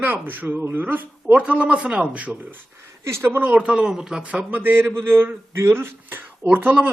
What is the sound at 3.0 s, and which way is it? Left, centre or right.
Speech, right.